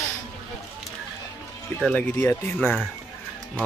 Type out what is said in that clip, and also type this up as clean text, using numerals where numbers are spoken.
Kita lagi di Athena.